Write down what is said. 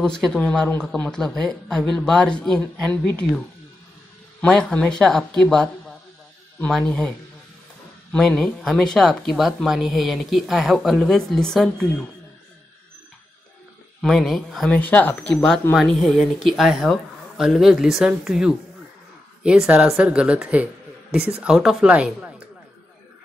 घुस के तुम्हें मारूंगा का मतलब है I will barge in and beat you. मैं हमेशा आपकी बात मानी है। मैंने हमेशा आपकी बात मानी है, यानी कि I have always listen to you. मैंने हमेशा आपकी बात मानी है, यानी कि I have always listen to you. ये सरासर गलत है। This is out of line.